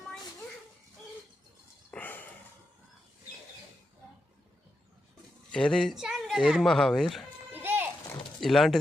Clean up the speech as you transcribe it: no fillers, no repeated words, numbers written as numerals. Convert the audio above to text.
ఏది ఏది మహావీర్? ఇలాంటి.